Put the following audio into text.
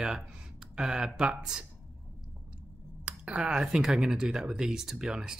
But I think I'm going to do that with these, to be honest.